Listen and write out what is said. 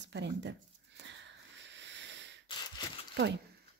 Trasparente. Poi.